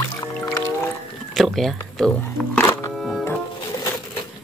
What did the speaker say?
Truk ya, tuh. Mantap.